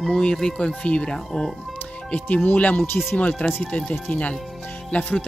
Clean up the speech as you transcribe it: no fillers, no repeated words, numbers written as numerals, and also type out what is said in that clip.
Muy rico en fibra o estimula muchísimo el tránsito intestinal. La fruta.